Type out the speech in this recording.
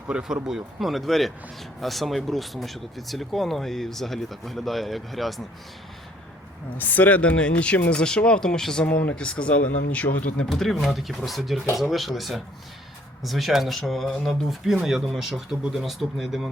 Перефарбую. Ну, не двері, а самий брус, тому що тут від силікону і взагалі так виглядає, як грязні. Зсередини нічим не зашивав, тому що замовники сказали, нам нічого тут не потрібно, такі просто дірки залишилися. Звичайно, що надув піну. Я думаю, що хто буде наступний демонтувати.